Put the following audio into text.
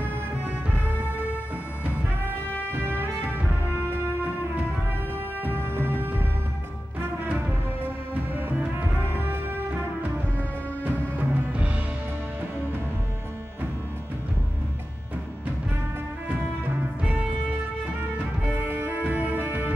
(no speech)